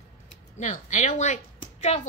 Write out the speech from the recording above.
No, I don't want truffle.